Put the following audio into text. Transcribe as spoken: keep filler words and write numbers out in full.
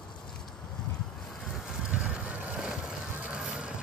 (no speech)